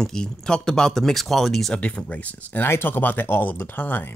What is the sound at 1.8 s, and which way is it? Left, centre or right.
Speech, centre.